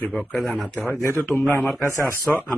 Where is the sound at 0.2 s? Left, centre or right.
Centre.